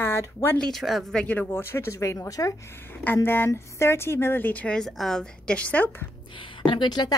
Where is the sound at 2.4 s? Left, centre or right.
Left.